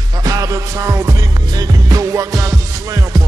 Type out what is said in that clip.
A out of town lick, and you know I got the slammer.